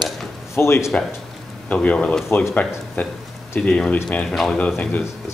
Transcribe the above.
Fully expect there'll be overload. Fully expect that TDA and release management, all these other things is